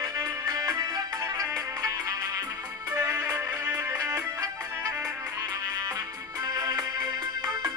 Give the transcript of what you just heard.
(no speech)